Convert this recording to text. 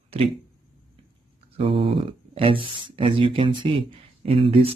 3. So as you can see in this